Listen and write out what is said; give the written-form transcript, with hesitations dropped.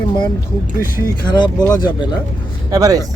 মান খুব বেশি খারাপ বলা যাবে না, এভারেজ।